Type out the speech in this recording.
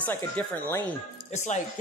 It's like a different lane. It's like.